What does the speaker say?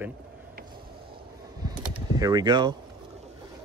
Here we go.